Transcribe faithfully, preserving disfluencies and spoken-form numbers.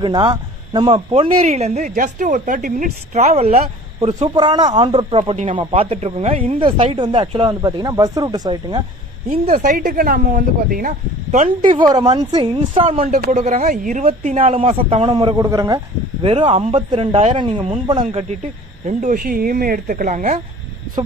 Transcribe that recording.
இருக்குன்னா நம்ம பொன்னேரியிலேருந்து ஜஸ்ட் ஒரு தேர்ட்டி மினிட்ஸ் ட்ராவலில் ஒரு சூப்பரான ஆன்ரோட் ப்ராப்பர்ட்டி நம்ம பார்த்துட்டு இருக்கோங்க. இந்த சைட் வந்து ஆக்சுவலாக வந்து பார்த்தீங்கன்னா பஸ் ரூட்டு சைட்டுங்க. இந்த சைட்டுக்கு நம்ம வந்து பார்த்தீங்கன்னா twenty four months instalment கொடுக்குறாங்க. இருபத்தி நாலு மாதம் தவணை முறை கொடுக்குறாங்க. வெறும் ஐம்பத்தி ரெண்டாயிரம் நீங்கள் முன்பணம் கட்டிட்டு ரெண்டு வருஷம் இஎம்ஐ எடுத்துக்கலாங்க.